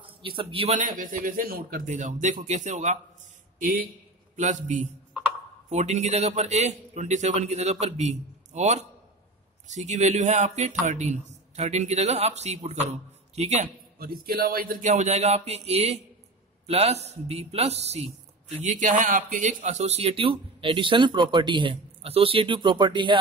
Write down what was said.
ये सब गिवन है, वैसे वैसे नोट करते जाओ। देखो कैसे होगा, a plus B, 14 की जगह पर a, 27 की जगह पर b, और c की वैल्यू है आपके 13, 13 की जगह आप c put करो, ठीक है। और इसके अलावा इधर क्या हो जाएगा आपके a plus B plus C। तो ये क्या है आपके एक associative addition property है, एसोसिएटिव प्रॉपर्टी है।